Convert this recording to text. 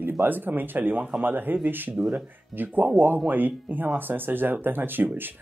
Ele basicamente ali é uma camada revestidora de qual órgão aí em relação a essas alternativas?